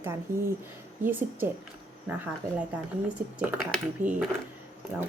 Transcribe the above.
การที่ 27 นะคะ เป็นรายการที่ 27 ค่ะพี่ๆแล้ว